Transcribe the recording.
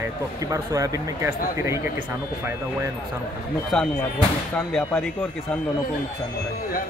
तो अब की बार सोयाबीन में क्या स्थिति रही, क्या किसानों को फायदा हुआ या नुकसान उठाना पड़ा? नुकसान हुआ, बहुत नुकसान, व्यापारी को और किसान दोनों को नुकसान हो रहा है।